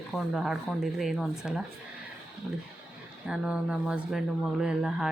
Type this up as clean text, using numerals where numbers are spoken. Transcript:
ಹಾಡ್ಕೊಂಡಿದ್ರೆ ಏನೂ ಅನಿಸಲ್ಲ. ನೋಡಿ, ನಾನು, ನಮ್ಮ ಹಸ್ಬೆಂಡು, ಮಗಳು ಎಲ್ಲ.